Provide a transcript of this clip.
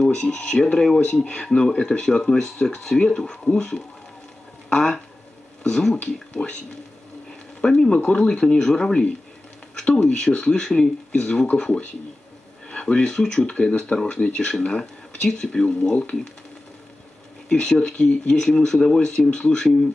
Осень, щедрая осень, но это все относится к цвету, вкусу. А звуки осени? Помимо курлыканья журавлей, что вы еще слышали из звуков осени? В лесу чуткая настороженная тишина, птицы приумолкли. И все-таки, если мы с удовольствием слушаем